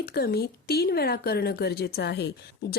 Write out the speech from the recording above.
कमी 3 वेळा करणं गरजेचं आहे.